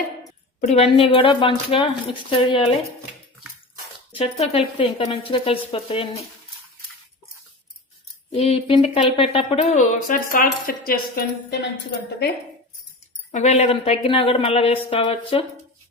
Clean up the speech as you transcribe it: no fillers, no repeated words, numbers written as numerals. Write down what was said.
ఇప్పుడు ఇవన్నీ కూడా మంచిగా మిక్స్ చేయాలి. చేత్తో కలిపితే ఇంకా మంచిగా కలిసిపోతాయి అన్నీ. ఈ పిండి కలిపేటప్పుడు ఒకసారి సాల్ట్ చెక్ చేసుకుంటే మంచిగా ఉంటుంది. ఒకవేళ ఏదైనా తగ్గినా కూడా మళ్ళీ వేసుకోవచ్చు.